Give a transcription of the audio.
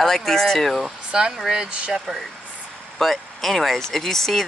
I like these two. Sunridge Shepherds. But anyways, if you see